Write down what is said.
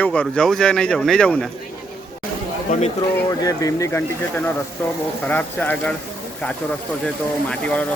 કેવું કરું, જવું છે, નહીં જવું? નહીં જવું ને? તો મિત્રો, જે ભીમની ઘંટી છે તેનો રસ્તો બહુ ખરાબ છે. આગળ કાચો રસ્તો છે, તો માટીવાળો.